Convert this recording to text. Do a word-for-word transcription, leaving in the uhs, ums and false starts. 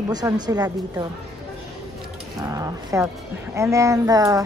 Busan sila dito. Uh, felt. And then the